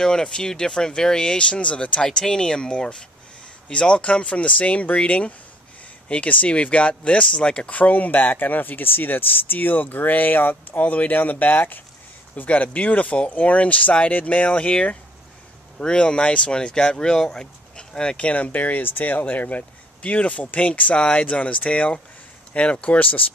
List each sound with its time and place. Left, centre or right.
0.0 s speech: centre
2.0 s speech: centre
7.7 s speech: left
12.4 s speech: left